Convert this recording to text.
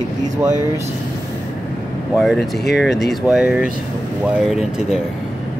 These wires wired into here, and these wires wired into there.